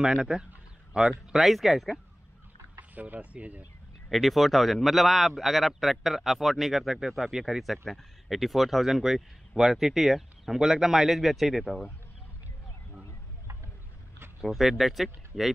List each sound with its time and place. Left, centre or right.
0.0 s a man's voice: centre
2.9 s speech: right
4.1 s a man's voice: centre
14.4 s a man's voice: centre